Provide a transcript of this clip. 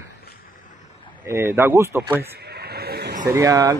Da gusto, pues. Sería